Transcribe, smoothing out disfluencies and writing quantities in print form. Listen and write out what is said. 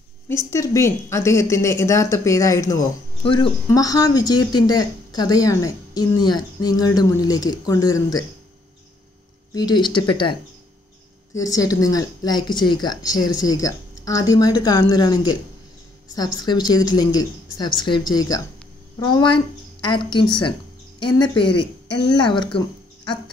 Mister been അദ്ദേഹത്തിന്റെ യഥാർത്ഥ പേരായിരുന്നുവോ? ഒരു മഹാവിജയത്തിന്റെ കഥയാണ് ഇന്ന് ഞാൻ നിങ്ങളുടെ മുന്നിലേക്ക് കൊണ്ടുവരുന്നത്. വീഡിയോ ഇഷ്ടപ്പെട്ടാൽ തീർച്ചയായിട്ടും നിങ്ങൾ ലൈക്ക് ചെയ്യുക, ഷെയർ ചെയ്യുക. ആദ്യമായിട്ട് കാണുന്നവരാണെങ്കിൽ സബ്സ്ക്രൈബ് ചെയ്തിട്ടില്ലെങ്കിൽ സബ്സ്ക്രൈബ് ചെയ്യുക. റോവാൻ ആറ്റ്കിൻസൺ എന്ന പേര് എല്ലാവർക്കും അത്ര